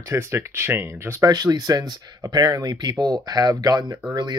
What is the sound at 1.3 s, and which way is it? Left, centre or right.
Speech, right.